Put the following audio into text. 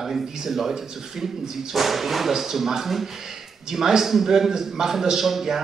Darin, diese Leute zu finden, sie zu überreden, das zu machen. Die meisten machen das schon gerne.